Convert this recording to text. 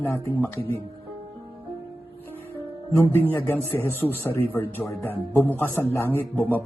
Nating makinig. Nung binyagan si Jesus sa River Jordan, bumukas ang langit, bumaba.